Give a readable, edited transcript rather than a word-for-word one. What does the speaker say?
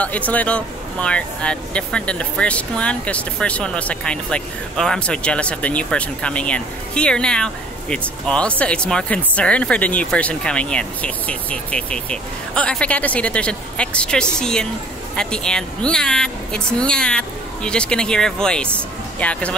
It's a little more different than the first one, because the first one was like kind of like, oh, I'm so jealous of the new person coming in. Here now, it's more concern for the new person coming in. Oh, I forgot to say that there's an extra scene at the end. Not! It's not! You're just gonna hear a voice. Yeah, because